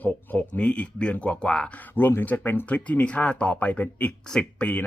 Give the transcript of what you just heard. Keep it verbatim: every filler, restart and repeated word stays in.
หกหก นี้อีกเดือนกว่าๆ รวมถึงจะเป็นคลิปที่มีค่าต่อไปเป็นอีก สิบ ปี